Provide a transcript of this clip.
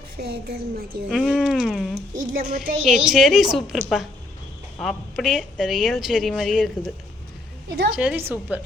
Feather மாதிரி. இதுல மொத்தம் ஏ, செரி சூப்பர்ப்பா. அப்படியே ரியல் செரி மாதிரியே இருக்குது. இதோ. செரி சூப்பர்.